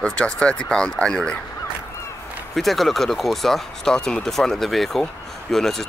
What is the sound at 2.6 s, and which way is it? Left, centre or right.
Speech, centre.